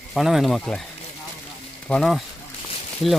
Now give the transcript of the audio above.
பணம் வேணும் மக்களே, பணம் இல்லை.